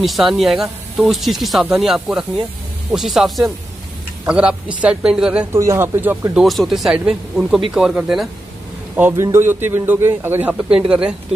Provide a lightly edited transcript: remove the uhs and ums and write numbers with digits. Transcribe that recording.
निशान नहीं आएगा। तो उस चीज़ की सावधानी आपको रखनी है। उस हिसाब से अगर आप इस साइड पेंट कर रहे हैं तो यहाँ पे जो आपके डोर्स होते हैं साइड में उनको भी कवर कर देना। और विंडो जो होती है, विंडो के अगर यहाँ पे पेंट कर रहे हैं तो।